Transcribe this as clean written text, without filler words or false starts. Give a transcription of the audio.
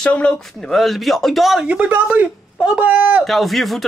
Ik ga 4 voeten.